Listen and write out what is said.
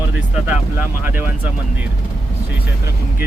दिसतात आपला महादेवांचा मंदिर, श्री क्षेत्र.